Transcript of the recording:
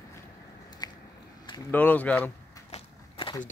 Dodo's got him.